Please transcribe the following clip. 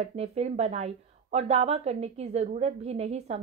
ने फिल्म बनाई और दावा करने की ज़रूरत भी नहीं।